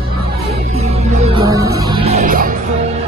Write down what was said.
(no speech)